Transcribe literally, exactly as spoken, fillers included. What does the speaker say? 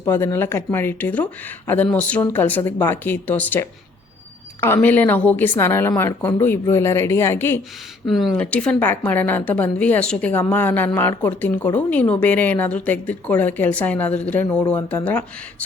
ಅದನ್ನೆಲ್ಲ ಕಟ್ ಮಾಡಿ ಇಟ್ಟಿದ್ರು. ಅದನ್ನು ಮೊಸರು ಒಂದು ಕಲ್ಸೋದಕ್ಕೆ ಬಾಕಿ ಇತ್ತು ಅಷ್ಟೇ. ಆಮೇಲೆ ನಾವು ಹೋಗಿ ಸ್ನಾನ ಎಲ್ಲ ಮಾಡಿಕೊಂಡು ಇಬ್ಬರು ಎಲ್ಲ ರೆಡಿಯಾಗಿ ಟಿಫನ್ ಪ್ಯಾಕ್ ಮಾಡೋಣ ಅಂತ ಬಂದ್ವಿ. ಅಷ್ಟೊತ್ತಿಗೆ ಅಮ್ಮ, ನಾನು ಮಾಡ್ಕೊಡ್ತೀನಿ ಕೊಡು, ನೀನು ಬೇರೆ ಏನಾದರೂ ತೆಗೆದಿಟ್ಕೊಳ್ಳೋ ಕೆಲಸ ಏನಾದರೂ ಇದ್ದರೆ ನೋಡು ಅಂತಂದ್ರೆ.